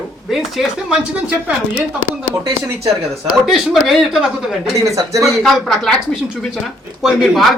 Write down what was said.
Veins చేస్తే మంచిదని చెప్పాను. ఏం తప్పు ఉందని? కొటేషన్ ఇచ్చారు కదా సార్. కొటేషన్ మరి వెయిన్ ఎట్లా తగ్గుతుందండి? అంటే ఈయన surgery- కాదు, ఇప్పుడు ఆ క్లాక్స్ మిషన్ చూపించనా? పోనీ మీరు భారత